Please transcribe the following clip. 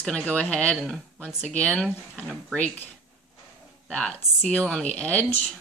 Just going to go ahead and once again kind of break that seal on the edge.